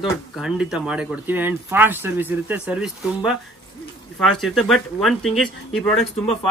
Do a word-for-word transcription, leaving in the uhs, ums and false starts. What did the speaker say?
ಖಂಡಿತ ಮಾಡೇ ಕೊಡ್ತೀವಿ. And fast service ಇರುತ್ತೆ, ಸರ್ವಿಸ್ ತುಂಬಾ ಫಾಸ್ಟ್ ಇರುತ್ತೆ. But one thing is, ಈ ಪ್ರಾಡಕ್ಟ್ಸ್ ತುಂಬಾ.